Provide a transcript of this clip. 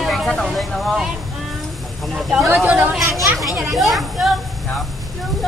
Trang sách đầu tiên đúng không? Chưa chưa được, đang nháp nãy giờ đang nháp. Dạ.